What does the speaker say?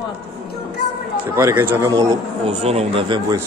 Se pare că aici avem o zonă unde avem voie.